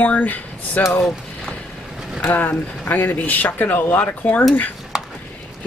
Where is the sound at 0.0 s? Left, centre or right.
Left.